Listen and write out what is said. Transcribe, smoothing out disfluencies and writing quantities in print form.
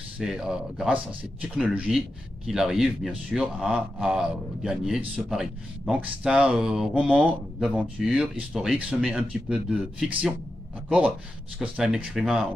C'est grâce à cette technologie qu'il arrive bien sûr à gagner ce pari. Donc c'est un roman d'aventure historique, semé un petit peu de fiction, d'accord? Parce que c'est un écrivain.